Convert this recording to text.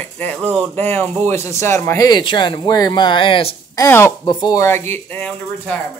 That little damn voice inside of my head trying to wear my ass out before I get down to retirement.